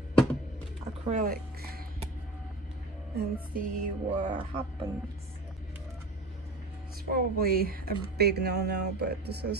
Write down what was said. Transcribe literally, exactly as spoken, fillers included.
acrylic and see what happens. It's probably a big no-no, but this is